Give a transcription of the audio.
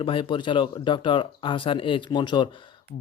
নির্বাহী পরিচালক doctor Ahsan H Mansur.